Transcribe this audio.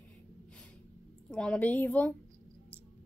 You wanna be evil?